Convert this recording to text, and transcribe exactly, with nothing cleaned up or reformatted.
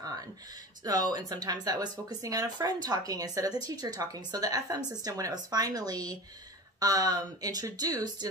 On. So, and sometimes that was focusing on a friend talking instead of the teacher talking. So the F M system, when it was finally um, introduced in